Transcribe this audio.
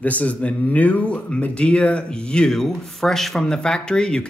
This is the new Midea U, fresh from the factory. You